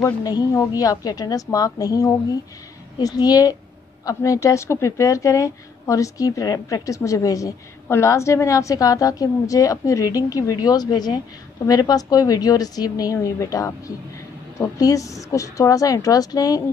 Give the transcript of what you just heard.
नहीं होगी, आपकी अटेंडेंस मार्क नहीं होगी। इसलिए अपने टेस्ट को प्रिपेयर करें और इसकी प्रैक्टिस मुझे भेजें। और लास्ट डे मैंने आपसे कहा था कि मुझे अपनी रीडिंग की वीडियोस भेजें, तो मेरे पास कोई वीडियो रिसीव नहीं हुई बेटा आपकी। तो प्लीज़ कुछ थोड़ा सा इंटरेस्ट लें।